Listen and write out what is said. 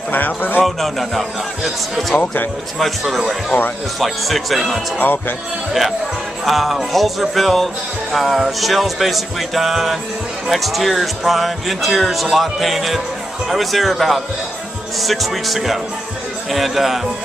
And a half, I think? Oh, no. It's okay. It's much further away. All right. It's like 6-8 months away. Okay. Yeah. Hulls are built. Shell's basically done. Exterior's primed. Interior's a lot painted. I was there about 6 weeks ago, and